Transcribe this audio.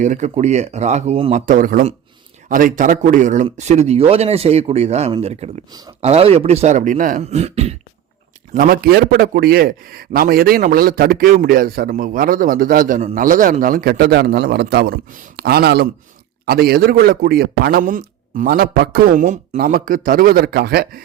இருக்கக்கூடிய ராகுவும் மற்றவர்களும் அதை தரக்கூடியவர்களும் சிறிது யோஜனை செய்யக்கூடியதாக அமைந்திருக்கிறது. அதாவது எப்படி சார் அப்படின்னா, நமக்கு ஏற்படக்கூடிய நாம் எதையும் நம்மளால் தடுக்கவே முடியாது சார். நம்ம வர்றது வந்து தான் தரணும். நல்லதாக இருந்தாலும் கெட்டதாக இருந்தாலும் வரத்தான் வரும். ஆனாலும் அதை எதிர்கொள்ளக்கூடிய பணமும் மனப்பக்குவமும் நமக்கு தருவதற்காக.